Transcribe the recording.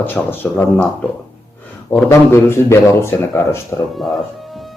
Çalışırlar NATO. Oradan görürsünüz, Belarusiyanı qarışdırıblar.